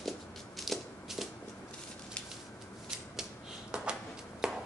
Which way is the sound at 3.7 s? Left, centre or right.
Centre.